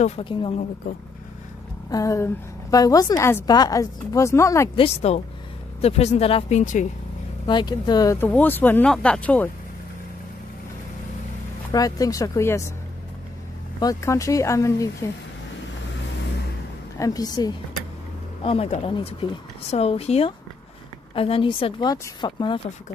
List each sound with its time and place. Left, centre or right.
0.0 s speech: left
1.9 s a woman's voice: centre
4.8 s speech: left
7.4 s a woman's voice: centre
11.7 s a woman's voice: centre
13.7 s a woman's voice: centre
17.0 s a woman's voice: centre